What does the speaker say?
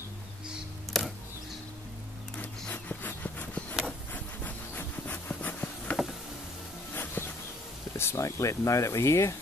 Bit of smoke, let them know that we're here.